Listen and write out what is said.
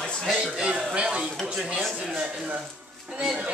Hey, Brantley, you put your hands in the.